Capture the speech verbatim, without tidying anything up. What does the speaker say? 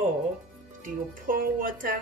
Or do you pour water?